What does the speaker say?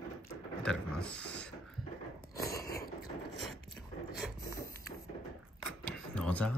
いただきます。野沢。